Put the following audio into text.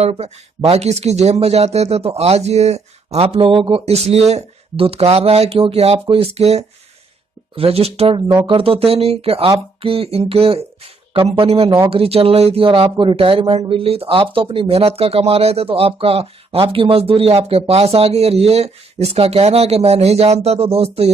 रुपये बाकी इसकी जेब में जाते थे। तो आज ये आप लोगों को इसलिए दुत्कार रहा है क्योंकि आपको इसके रजिस्टर्ड नौकर तो थे नहीं कि आपकी इनके कंपनी में नौकरी चल रही थी और आपको रिटायरमेंट मिल रही, तो आप तो अपनी मेहनत का कमा रहे थे, तो आपकी मजदूरी आपके पास आ गई। और ये इसका कहना है कि मैं नहीं जानता। तो दोस्तों।